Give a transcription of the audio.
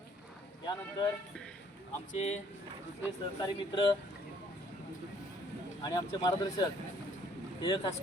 यानंतर आमचे दुसरे सहकारी मित्र आणि आमचे मार्गदर्शक टिळक.